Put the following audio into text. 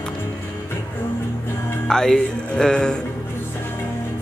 I.